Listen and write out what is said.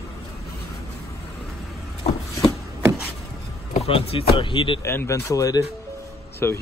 Front seats are heated and ventilated, so